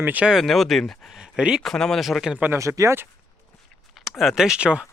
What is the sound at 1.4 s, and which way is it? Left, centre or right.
Speech, centre.